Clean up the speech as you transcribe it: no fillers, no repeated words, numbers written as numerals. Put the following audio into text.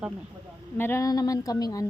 Kami. Meron na naman kaming ano.